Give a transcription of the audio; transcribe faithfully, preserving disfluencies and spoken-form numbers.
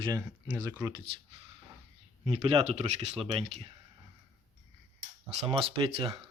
Вже не закрутиться. Ніпеля тут трошки слабенькі. А сама спиця.